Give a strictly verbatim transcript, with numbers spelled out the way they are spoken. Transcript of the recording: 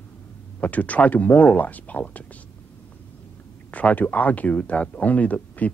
But to try to moralize politics, try to argue that only the people.